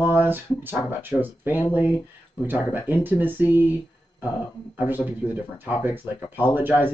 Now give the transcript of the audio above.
We talk about chosen family. We talk about intimacy. I'm just looking through the different topics, like apologizing.